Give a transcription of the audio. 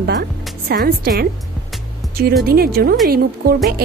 বা সানট্যান চিরদিনের জন্য রিমুভ করবে।